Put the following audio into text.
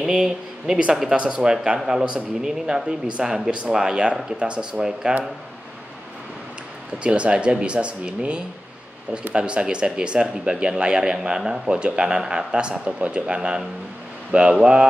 Ini bisa kita sesuaikan. Kalau segini ini nanti bisa hampir selayar, kita sesuaikan kecil saja bisa segini. Terus kita bisa geser-geser di bagian layar yang mana, pojok kanan atas atau pojok kanan bawah.